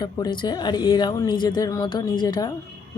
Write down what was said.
পড়েছে। আর এরাও নিজেদের মতো নিজেরা।